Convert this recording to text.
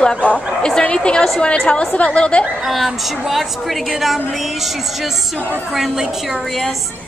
Level. Is there anything else you want to tell us about Littlebit? She walks pretty good on leash. She's just super friendly, curious.